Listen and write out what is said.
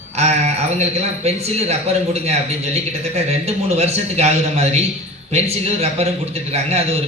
அவங்களுக்கெல்லாம் பென்சிலும் ரப்பரும் கொடுங்க அப்படின்னு சொல்லி கிட்டத்தட்ட 2-3 வருஷத்துக்கு ஆகுற மாதிரி பென்சிலும் ரப்பரும் கொடுத்துருக்குறாங்க. அது ஒரு